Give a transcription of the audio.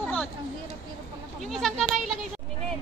Ang hirap-hirap pala. Yung isang kamay ilagay sa...